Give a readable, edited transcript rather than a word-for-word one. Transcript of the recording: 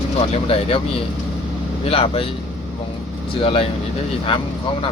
นอนเร็วบ่ได้เดี๋ยวมี เวลาไปมองซื้ออะไรอย่างนี้เดี๋ยวสิถามเขานำ.